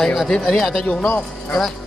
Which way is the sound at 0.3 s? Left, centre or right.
Centre.